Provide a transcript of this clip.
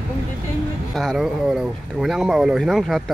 Haro olo. Tang nang ma olo hinang sat.